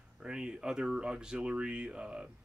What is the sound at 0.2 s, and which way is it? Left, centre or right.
Speech, centre.